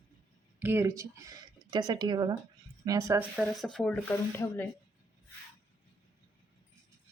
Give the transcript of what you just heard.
घेरची. त्यासाठी हे बघा, मी असं अस्तर असं फोल्ड करून ठेवलं आहे.